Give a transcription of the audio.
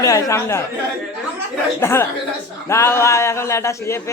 আয়, সামনে আয়। দাঁড়া, দাঁড়া ভাই, এখন একটা ইয়ে।